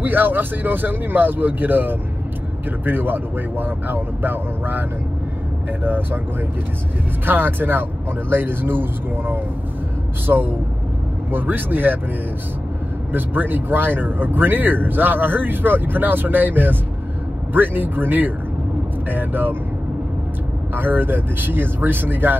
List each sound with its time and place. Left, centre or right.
0.0 s speech: right
7.2 s speech: right
13.1 s speech: right
20.7 s speech: right